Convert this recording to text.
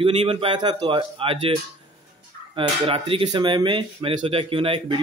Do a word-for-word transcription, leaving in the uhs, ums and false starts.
नहीं बन पाया था, तो आज रात्रि के समय में मैंने सोचा क्यों ना एक वीडियो।